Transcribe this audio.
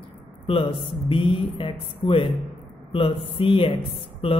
plus b x square plus c x plus.